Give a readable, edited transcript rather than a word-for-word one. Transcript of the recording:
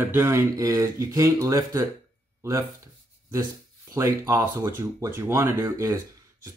Up doing is you can't lift this plate off. So what you want to do is just